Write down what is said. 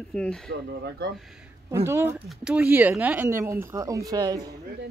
Und du hier, ne, in dem Umfeld.